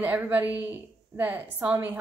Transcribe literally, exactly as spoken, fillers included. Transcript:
Everybody that saw me.